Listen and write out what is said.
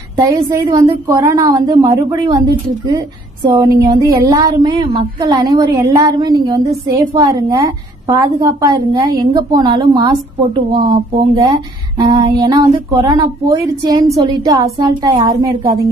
தயவு செய்து வந்து கொரோனா வந்து மறுபடியும் வந்துட்டு இருக்கு. ஸோ நீங்க வந்து எல்லாருமே, மக்கள் அனைவரும் எல்லாருமே நீங்க வந்து சேஃபா இருங்க, பாதுகாப்பா இருங்க. எங்க போனாலும் மாஸ்க் போட்டு போங்க. ஏன்னா வந்து கொரோனா போயிருச்சேன்னு சொல்லிட்டு அசால்ட்டா யாருமே இருக்காதீங்க.